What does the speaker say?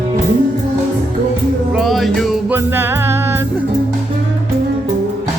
รออยู่บนนั้น